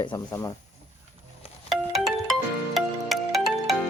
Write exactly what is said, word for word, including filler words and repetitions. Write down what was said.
Sama-sama.